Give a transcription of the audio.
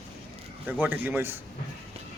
त्या गोठ्यातली म्हैस.